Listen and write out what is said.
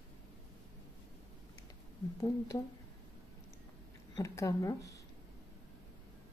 Un punto, marcamos.